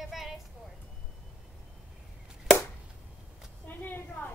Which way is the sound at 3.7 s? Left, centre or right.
Left.